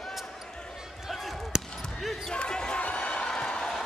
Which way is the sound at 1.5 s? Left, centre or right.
Centre.